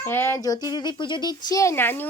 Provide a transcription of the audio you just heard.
হ্যাঁ, জ্যোতি দিদি পুজো দিচ্ছে, নানু।